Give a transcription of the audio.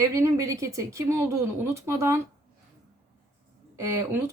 Evrenin bereketi kim olduğunu unutmadan.